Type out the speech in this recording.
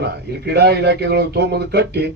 ಇಲ್ಲಿ ಕ್ರೀಡಾ ಇಲಾಖೆದೊಳಗೆ ತೊಗೊಂಬಂದು ಕಟ್ಟಿ.